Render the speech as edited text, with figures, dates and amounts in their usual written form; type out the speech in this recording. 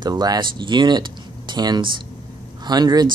The last unit, tens, hundreds.